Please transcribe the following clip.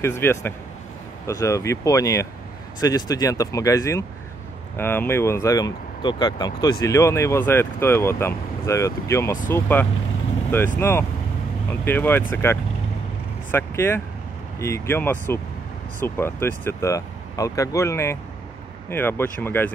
Известных тоже в Японии среди студентов магазин. Мы его назовем, кто как там, кто зеленый его зовет, кто его там зовет Гёмо Супа. То есть, ну, он переводится как саке и Гёмо Супа. То есть это алкогольный и рабочий магазин.